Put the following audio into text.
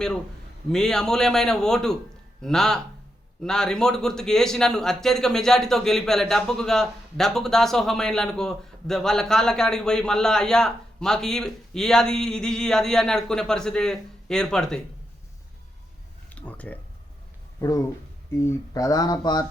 మీరు మీ అమూల్యమైన ఓటు నా రిమోట్ గుర్తుకు వేసి నన్ను అత్యధిక మెజార్టీతో గెలిపాలి. డబ్బుకు దాసోహమైన అనుకో, వాళ్ళ కాళ్ళ కాడికి పోయి మళ్ళీ అయ్యా మాకు ఈ అది ఇది అది అని అడుక్కునే పరిస్థితి ఏర్పడతాయి. ఓకే, ఇప్పుడు ఈ ప్రధాన పార్టీ.